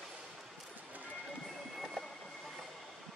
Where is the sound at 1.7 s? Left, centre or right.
Centre.